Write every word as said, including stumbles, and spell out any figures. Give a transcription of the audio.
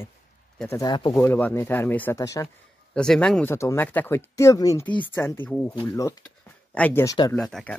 Tehát ez el fog olvadni természetesen. De azért megmutatom nektek, hogy több mint tíz centi hó hullott egyes területeken.